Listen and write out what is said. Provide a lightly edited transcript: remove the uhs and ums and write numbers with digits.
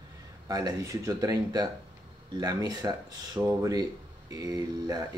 A las 18:30 la mesa sobre el